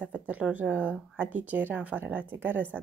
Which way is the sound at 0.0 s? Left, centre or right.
Right.